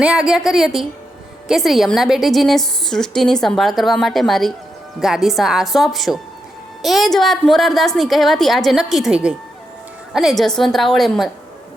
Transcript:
આજ્ઞા કરી હતી કે શ્રી યમુના બેટીજીને સૃષ્ટિની સંભાળ કરવા માટે મારી ગાદી આ સોંપશો. એ જ વાત મોરારદાસની કહેવાથી આજે નક્કી થઈ ગઈ અને જસવંત રાવળે.